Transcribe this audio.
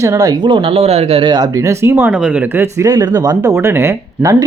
என்னடா இவ்வளவு நல்லவரா இருக்காரு அப்படின்னு சீமான் அவர்களுக்கு சிறையிலிருந்து வந்த உடனே நன்றி.